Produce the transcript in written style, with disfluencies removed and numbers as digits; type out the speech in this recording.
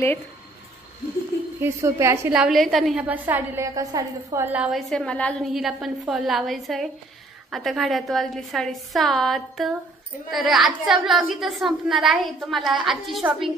हे सोपे असे लावलेत आणि ह्या साडीला, एका साडीला फॉल लावायचं आहे मला अजून, हिला पण फॉल लावायचा आहे. आता घड्यात वाजले 7:30. तर आजचा ब्लॉग इथं संपणार आहे. तुम्हाला आजची शॉपिंग.